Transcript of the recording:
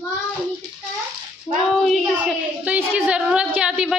वो ये किसका? तो इसकी ज़रूरत क्या थी भाई?